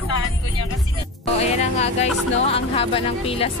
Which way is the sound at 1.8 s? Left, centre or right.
Left.